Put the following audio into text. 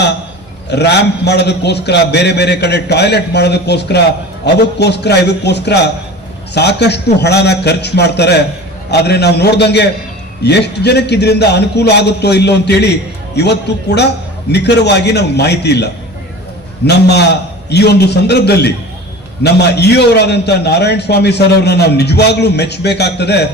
Ramp ಮಾಡೋದಕ್ಕೋಸ್ಕರ, ಬೇರೆ ಬೇರೆ ಕಡೆ ಟಾಯ್ಲೆಟ್ ಮಾಡೋದಕ್ಕೋಸ್ಕರ, ಅವಕ್ಕೋಸ್ಕರ ಇವಕ್ಕೋಸ್ಕರ ಸಾಕಷ್ಟು ಹಣನ ಖರ್ಚು ಮಾಡ್ತಾರೆ. ಆದ್ರೆ ನಾವು ನೋಡ್ದಂಗೆ ಎಷ್ಟು ಜನಕ್ಕೆ ಇದರಿಂದ ಅನುಕೂಲ ಆಗುತ್ತೋ ಇಲ್ಲೋ ಅಂತೇಳಿ ಇವತ್ತು ಕೂಡ ನಿಖರವಾಗಿ ನಮ್ಗೆ ಮಾಹಿತಿ ಇಲ್ಲ. ನಮ್ಮ ಈ ಒಂದು ಸಂದರ್ಭದಲ್ಲಿ ನಮ್ಮ ಇಒ ಅವರಾದಂಥ ನಾರಾಯಣ ಸ್ವಾಮಿ ಸರ್ ಅವ್ರನ್ನ ನಾವು ನಿಜವಾಗ್ಲೂ ಮೆಚ್ಚಬೇಕಾಗ್ತದೆ.